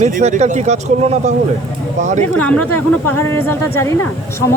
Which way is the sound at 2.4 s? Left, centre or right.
Centre.